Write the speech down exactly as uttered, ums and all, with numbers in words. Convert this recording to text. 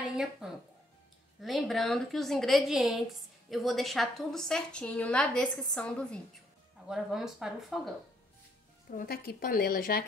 Farinha panko. Lembrando que os ingredientes eu vou deixar tudo certinho na descrição do vídeo. Agora vamos para o fogão. Pronto, aqui panela já.